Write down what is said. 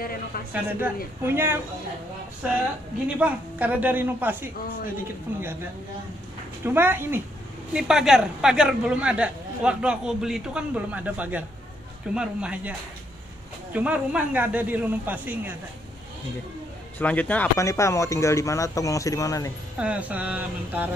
Renovasi Kadada sebelumnya? Punya segini, Bang, kadada renovasi sedikit pun nggak ada. Cuma ini pagar, pagar belum ada. Waktu aku beli itu kan belum ada pagar. Cuma rumah aja. Cuma rumah nggak ada direnovasi, nggak ada. Oke. Selanjutnya apa nih, Pak? Mau tinggal di mana atau ngungsi di mana nih? Sementara.